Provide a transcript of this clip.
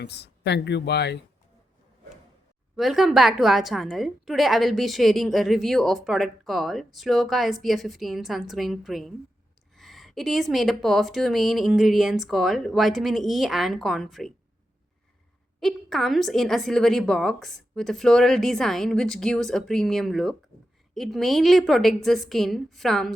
Thank you. Bye. Welcome back to our channel. Today I will be sharing a review of product called Shloka SPF 15 Sunscreen Cream. It is made up of two main ingredients called vitamin E and comfrey. It comes in a silvery box with a floral design which gives a premium look. It mainly protects the skin from